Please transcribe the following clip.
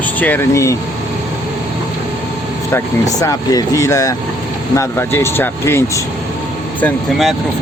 Ścierni w takim sapie wile na 25 cm.